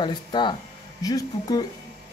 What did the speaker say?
Les stars, juste pour que.